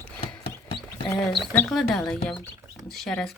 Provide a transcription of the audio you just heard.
Закладала я, ще раз.